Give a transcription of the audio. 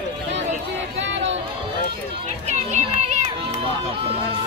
Let's get here, right here.